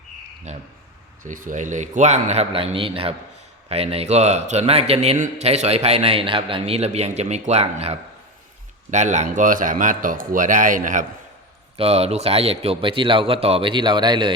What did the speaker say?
นะครับ สวยๆเลยกว้างนะครับ หลังนี้นะครับ ภายในก็ส่วนมากจะเน้นใช้สอยภายในนะครับ หลังนี้ระเบียงจะไม่กว้างนะครับ ด้านหลังก็สามารถต่อครัวได้นะครับ ก็ลูกค้าอยากจบไปที่เราก็ต่อไปที่เราได้เลย